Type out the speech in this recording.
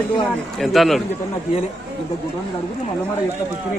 ఎంత అన్నాడు? నాకు ఇయ్యలే. ఇంత గుడ్డ మీద అడుగుతే మళ్ళీ మాట చెప్తా.